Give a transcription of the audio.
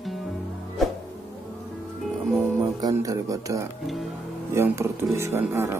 Nggak mau makan daripada yang bertuliskan Arab.